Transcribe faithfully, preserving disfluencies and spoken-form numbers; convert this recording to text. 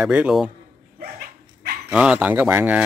Biết luôn. Đó, tặng các bạn.